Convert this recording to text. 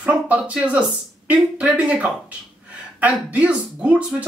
From purchases in trading account, and these goods which